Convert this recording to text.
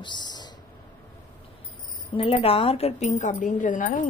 நல்ல darker pink அப்படின்றதுனால.